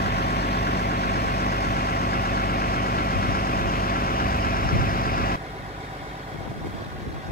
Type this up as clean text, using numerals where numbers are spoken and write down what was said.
(no speech)